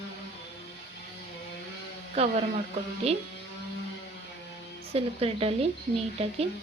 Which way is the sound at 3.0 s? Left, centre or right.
Right.